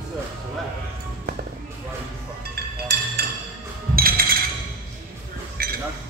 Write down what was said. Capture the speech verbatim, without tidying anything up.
Serve left, right in front. You're not.